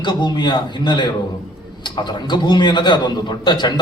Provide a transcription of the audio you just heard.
ರಂಗಭೂಮಿಯ ಹಿನ್ನೆಲೆ ಇರೋರು. ಅದು ರಂಗಭೂಮಿ ಅನ್ನೋದೇ ಅದೊಂದು ದೊಡ್ಡ ಚಂಡ.